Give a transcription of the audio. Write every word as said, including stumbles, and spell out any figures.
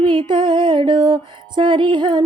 వితడు సరిహ.